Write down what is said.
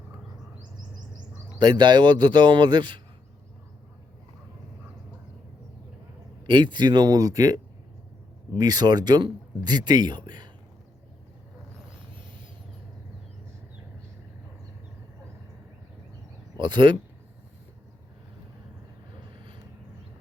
তাই দায়বদ্ধতাও আমাদের। এই তৃণমূলকে বিসর্জন দিতেই হবে। অতএব।